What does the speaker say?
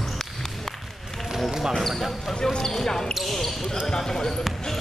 無功八兩分入。頭先好似已經25咗喎，好似而家今日入咗。